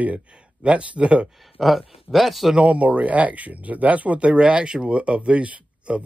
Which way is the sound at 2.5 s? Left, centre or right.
Right.